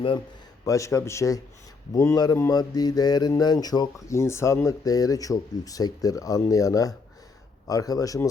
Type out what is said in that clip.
Başka bir şey. Bunların maddi değerinden çok insanlık değeri çok yüksektir anlayana. Arkadaşımız.